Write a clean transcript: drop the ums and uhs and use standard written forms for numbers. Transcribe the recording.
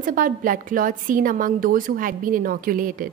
About blood clots seen among those who had been inoculated.